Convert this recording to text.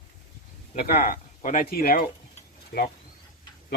แล้วก็พอได้ที่แล้ว ล็อก